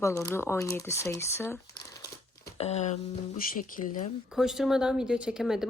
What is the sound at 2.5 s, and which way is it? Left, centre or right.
Speech, centre.